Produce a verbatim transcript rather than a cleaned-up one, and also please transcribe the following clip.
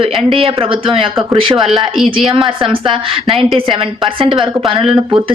NDA ప్రభుత్వం యొక్క కృషి వల్ల ఈ జిఎంఆర్ సంస్థ ninety seven percent వరకు పనులను పూర్తి.